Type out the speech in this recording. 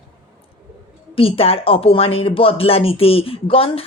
পিতার অপমানের বদলা নিতে।